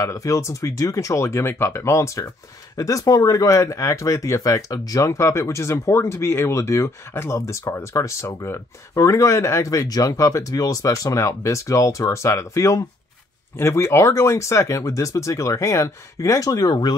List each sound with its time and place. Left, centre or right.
0.0 s speech: left